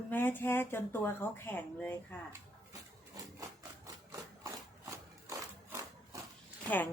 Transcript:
แม่แช่จนตัวเขาแข็งเลยค่ะ แข็ง